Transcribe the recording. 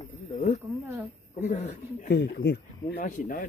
Cũng được. Cũng được. Cũng được. Muốn nói gì nói.